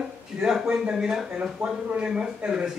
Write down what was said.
Si te das cuenta, mira, en los cuatro problemas el residuo.